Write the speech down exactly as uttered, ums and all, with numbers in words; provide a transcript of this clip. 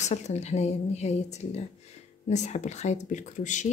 وصلت لهنايا لنهاية، نسحب الخيط بالكروشي.